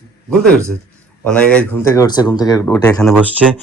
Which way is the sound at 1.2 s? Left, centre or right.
Centre.